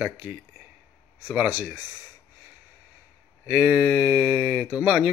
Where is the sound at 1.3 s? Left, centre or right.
Centre.